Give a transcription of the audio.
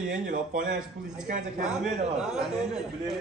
Yengil olib qolgan shu pul hech qancha kam bo'lmaydi hozir.